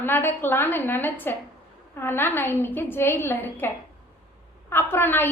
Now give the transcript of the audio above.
நடக்கலான்னு நினச்சேன். ஆனால் நான் இன்னைக்கு ஜெயிலில் இருக்கேன். அப்புறம் நான்